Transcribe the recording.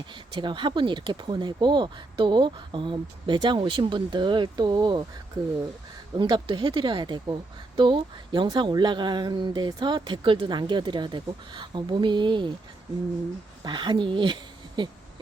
제가 화분 이렇게 보내고 또 매장 오신 분들 또 그 응답도 해드려야 되고 또 영상 올라간 데서 댓글도 남겨드려야 되고 몸이 많이.